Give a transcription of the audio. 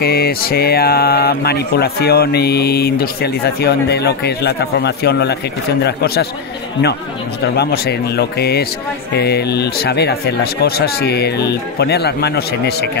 Que sea manipulación e industrialización de lo que es la transformación o la ejecución de las cosas, no. Nosotros vamos en lo que es el saber hacer las cosas y el poner las manos en ese que.